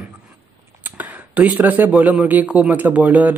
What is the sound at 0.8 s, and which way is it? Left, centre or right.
Speech, centre.